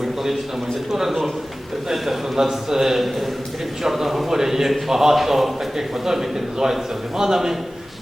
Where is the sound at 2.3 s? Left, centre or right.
Centre.